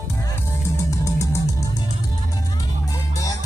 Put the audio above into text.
เดิน